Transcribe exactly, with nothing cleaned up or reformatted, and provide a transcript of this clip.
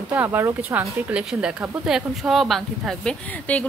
তো আবারও কিছু আংটির কালেকশন দেখাবো। তো এখন সব আংটি থাকবে। তো এগুলো।